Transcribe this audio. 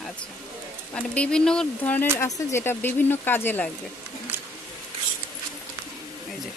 আচ্ছা, মানে বিভিন্ন ধরনের আছে যেটা বিভিন্ন কাজে লাগবে। এই যে।